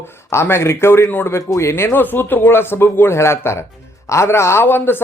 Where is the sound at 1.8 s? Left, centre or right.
Left.